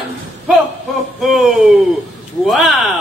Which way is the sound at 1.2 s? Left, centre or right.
Centre.